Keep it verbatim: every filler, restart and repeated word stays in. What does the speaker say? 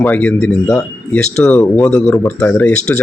ಆಗಿಂದಿನಿಂದ ಎಷ್ಟು ಓದುಗರು ಬರ್ತಾ ಇದ್ದಾರೆ, ಎಷ್ಟು ಜನ.